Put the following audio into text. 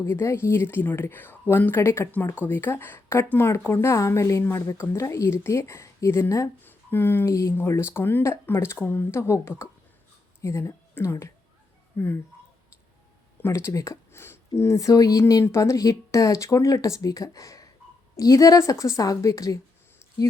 ಹೋಗಿದೆ. ಈ ರೀತಿ ನೋಡಿರಿ, ಒಂದು ಕಡೆ ಕಟ್ ಮಾಡ್ಕೋಬೇಕು. ಕಟ್ ಮಾಡ್ಕೊಂಡು ಆಮೇಲೆ ಏನು ಮಾಡ್ಬೇಕಂದ್ರೆ ಈ ರೀತಿ ಇದನ್ನು ಹಿಂಗೆ ಹೊಳ್ಳಿಸ್ಕೊಂಡು ಮಡಚ್ಕೊತ ಹೋಗ್ಬೇಕು. ಇದನ್ನು ನೋಡಿರಿ, ಮಡಚ್ಬೇಕು. ಸೊ ಇನ್ನೇನಪ್ಪ ಅಂದ್ರೆ ಹಿಟ್ಟು ಹಚ್ಕೊಂಡು ಲಟ್ಟಿಸ್ಬೇಕು. ಇದರ ಸಕ್ಸಸ್ ಆಗ್ಬೇಕು ರೀ.